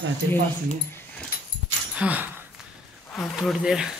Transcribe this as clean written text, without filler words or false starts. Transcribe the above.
हाँ, अब थोड़ी देर।